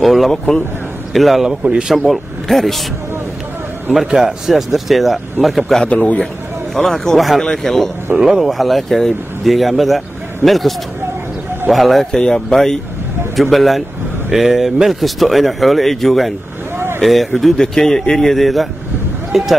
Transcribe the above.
Oo 2000 ilaa 2500 gaarayso. Marka sidaas darteeda markabkaa hadda nagu yar. Loda waxaa laga keenay deegaamada meel kasto, waxaa laga keenyaa Bay, Jubbaland, meel kasto ina xoole ay joogaan, xuduudda Kenya eriyadeeda intaa.